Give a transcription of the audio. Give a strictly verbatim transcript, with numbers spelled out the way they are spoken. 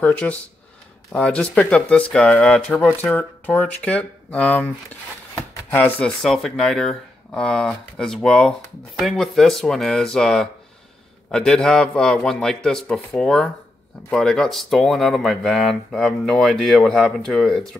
Purchase. I uh, just picked up this guy, uh, Turbo Torch kit. Um, has the self-igniter uh, as well. The thing with this one is uh, I did have uh, one like this before, but it got stolen out of my van. I have no idea what happened to it. It's